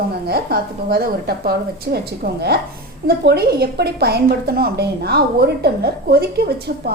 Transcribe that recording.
காற்று போகாத ஒரு டப்பாவில் வச்சுக்கோங்க. இந்த பொடியை எப்படி பயன்படுத்தணும் அப்படின்னா, ஒரு டம்ளர் கொதிக்க வச்ச